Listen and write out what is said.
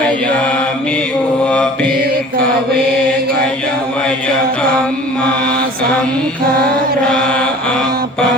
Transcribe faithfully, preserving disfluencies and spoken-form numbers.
ยามิโวภิกขเวกยวยธรรมาสังขาราอัปป